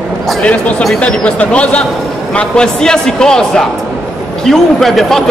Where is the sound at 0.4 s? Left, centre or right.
Left.